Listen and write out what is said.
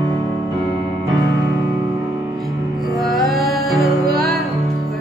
What?